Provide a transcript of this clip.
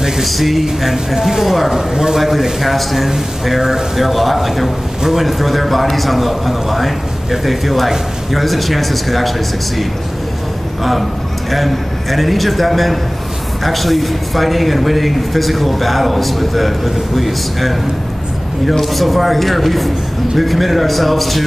They could see, and people are more likely to cast in their lot, like they're willing to throw their bodies on the line if they feel like, there's a chance this could actually succeed. And in Egypt, that meant actually fighting and winning physical battles with the police. And so far here we've committed ourselves to.